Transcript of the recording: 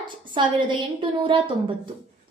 1890.